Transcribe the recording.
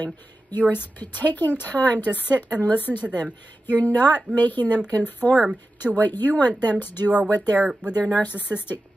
You are taking time to sit and listen to them. You're not making them conform to what you want them to do or what their narcissistic